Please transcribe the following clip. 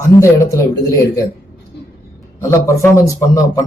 அந்த இடத்துல விடுதலையே இருக்காது. நல்லா பர்ஃபார்மன்ஸ் பண்ண.